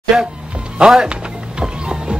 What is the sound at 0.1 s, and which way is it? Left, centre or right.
Speech, centre.